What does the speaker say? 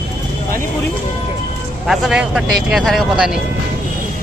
पानी पूरी। भाई साहब, उसका टेस्ट कैसा रहेगा पता नहीं।